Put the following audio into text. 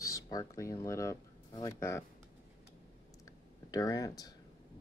Sparkly and lit up. I like that. Durant.